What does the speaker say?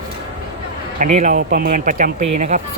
อันนี้เราประเมินประจำปีนะครับ